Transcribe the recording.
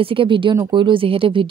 বেছিকৈ ভিডিঅ' নকৰিলোঁ, যিহেতু।